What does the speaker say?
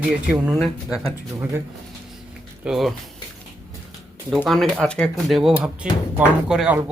দিয়েছি উনুনে, দেখাচ্ছি তোমাকে। তো দোকানে আজকে একটু দেবো ভাবছি, কম করে অল্প।